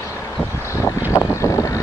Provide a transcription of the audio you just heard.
(no speech)